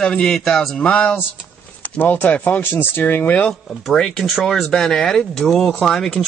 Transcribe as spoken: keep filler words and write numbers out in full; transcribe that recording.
seventy-eight thousand miles. Multi-function steering wheel. A brake controller's been added. Dual climate control.